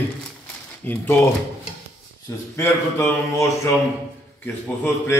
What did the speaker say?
In to se s perkutano nožčem, ki je povsod.